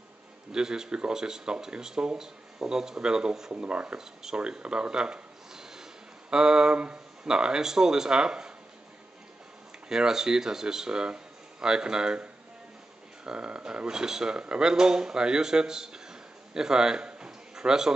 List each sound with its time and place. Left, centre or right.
0.5 s speech: centre
3.5 s speech: right
4.4 s a sound: right
6.3 s speech: centre
9.8 s speech: centre
13.2 s speech: centre